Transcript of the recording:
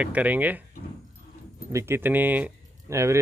Check करेंगे भी कितनी एवरेज।